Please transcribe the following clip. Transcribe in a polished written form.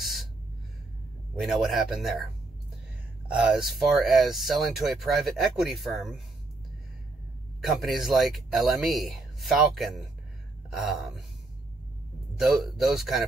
We know what happened there. As far as selling to a private equity firm, companies like LME, Falcon, those kind of